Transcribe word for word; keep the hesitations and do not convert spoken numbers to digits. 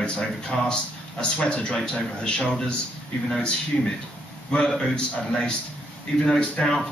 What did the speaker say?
It's overcast, a sweater draped over her shoulders, even though it's humid, work boots unlaced, even though it's doubtful.